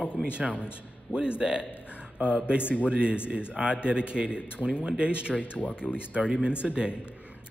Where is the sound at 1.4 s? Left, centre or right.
Centre.